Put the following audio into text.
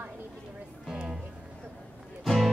Anything risque.